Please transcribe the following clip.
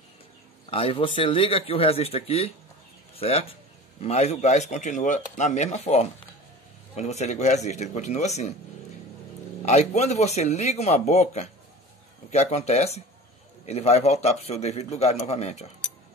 Aí você liga aqui o resistor aqui, certo? Mas o gás continua na mesma forma. Quando você liga o resistor, ele continua assim. Aí quando você liga uma boca, o que acontece? Ele vai voltar para o seu devido lugar novamente, ó.